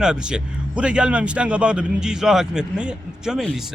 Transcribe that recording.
Bir şey. Bu da gəlməmişdən qabaq da birinci icra hakimiyyətinə kömək eləyirsən.